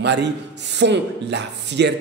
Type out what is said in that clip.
Mali font la fierté.